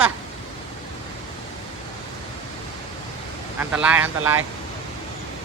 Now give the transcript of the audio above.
อันตราย อันตราย